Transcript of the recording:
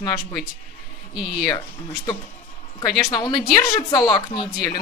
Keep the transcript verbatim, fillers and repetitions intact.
Ж быть. И чтоб, конечно, он и держится лак неделю.